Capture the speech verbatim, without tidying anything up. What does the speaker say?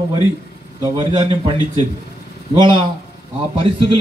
వరి వరి ధాన్యం పండించేది. ఇవాళ ఆ పరిస్థితులు.